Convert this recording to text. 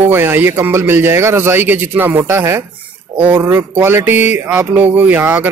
यहाँ ये कंबल मिल जाएगा, रजाई के जितना मोटा है और क्वालिटी आप लोग यहाँ आकर।